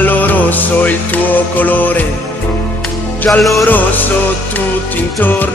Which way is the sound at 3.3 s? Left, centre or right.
Centre.